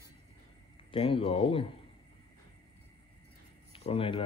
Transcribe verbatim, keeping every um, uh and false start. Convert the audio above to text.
Cán gỗ nha. Con này là.